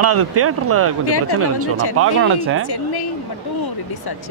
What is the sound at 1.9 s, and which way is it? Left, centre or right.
Speech, right.